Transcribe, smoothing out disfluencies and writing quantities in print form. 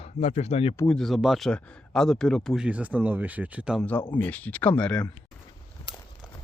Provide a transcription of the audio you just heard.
Najpierw na nie pójdę, zobaczę, a dopiero później zastanowię się, czy tam umieścić kamerę.